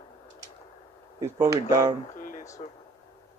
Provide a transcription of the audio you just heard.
He's probably down.